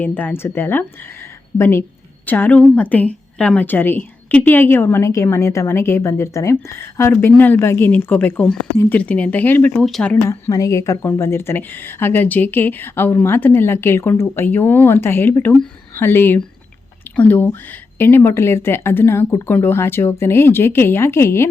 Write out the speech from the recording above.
ಅಂತ ಅನಿಸುತ್ತೆ ಅಲ್ಲ? ಬನ್ನಿ, ಚಾರು ಮತ್ತು ರಾಮಾಚಾರಿ ಕಿಟ್ಟಿಯಾಗಿ ಅವ್ರ ಮನೆಗೆ, ಮನೆಯ ಮನೆಗೆ ಬಂದಿರ್ತಾನೆ. ಅವ್ರ ಬೆನ್ನೆಲುಬಾಗಿ ನಿಂತ್ಕೋಬೇಕು, ನಿಂತಿರ್ತೀನಿ ಅಂತ ಹೇಳಿಬಿಟ್ಟು ಚಾರುನ ಮನೆಗೆ ಕರ್ಕೊಂಡು ಬಂದಿರ್ತಾನೆ. ಆಗ JK ಅವ್ರ ಮಾತನ್ನೆಲ್ಲ ಕೇಳಿಕೊಂಡು ಅಯ್ಯೋ ಅಂತ ಹೇಳಿಬಿಟ್ಟು ಅಲ್ಲಿ ಒಂದು ಎಣ್ಣೆ ಬಾಟಲ್ ಇರುತ್ತೆ, ಅದನ್ನು ಕುಟ್ಕೊಂಡು ಆಚೆ ಹೋಗ್ತಾನೆ. JK ಯಾಕೆ ಏನು?